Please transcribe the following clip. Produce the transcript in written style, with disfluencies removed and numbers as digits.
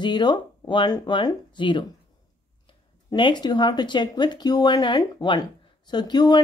0 1 1 0. Next you have to check with Q1 and 1. So Q1